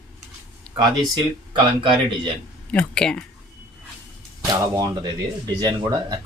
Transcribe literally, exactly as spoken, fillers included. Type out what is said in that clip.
Khadi silk Kalamkari design. Okay. చాలా బాగుంటది ఇది డిజైన్ కూడా.